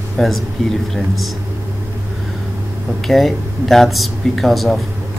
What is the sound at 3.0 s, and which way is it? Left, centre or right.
Speech, centre.